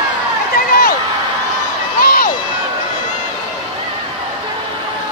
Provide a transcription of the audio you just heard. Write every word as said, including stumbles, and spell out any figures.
Go! Go!